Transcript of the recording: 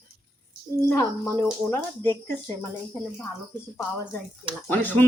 না, মানে ওনারা দেখতেছে মানে এখানে ভালো কিছু পাওয়া যায় কিনা। অনেক সুন্দর।